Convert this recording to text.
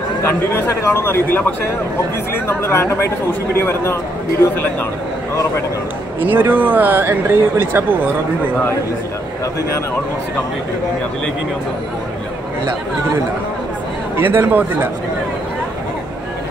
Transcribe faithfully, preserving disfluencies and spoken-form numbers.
Continuous ആയിട്ട് കാണുമെന്ന് അറിയത്തില്ല, പക്ഷേ ഒബ്വിയസ്ലി നമ്മൾ റാൻഡം ആയിട്ട് സോഷ്യൽ മീഡിയ വരുന്ന വീഡിയോസ് എല്ലാം കാണും, അത് ഉറപ്പായിട്ടും കാണും. ഇനിയൊരു എൻട്രി വിളിച്ചാൽ പോവോ റോബിൻ? പോവോ? ആ, ഇല്ല ഇല്ല, അത് ഞാൻ ഓൾമോസ്റ്റ് കംപ്ലീറ്റ് ചെയ്തു. ഇനി അതിലേക്ക് ഇനി ഒന്നും പോകുന്നില്ല. ഇല്ല, ഒരിക്കലും ഇല്ല. ഇനി എന്തായാലും പോകത്തില്ല.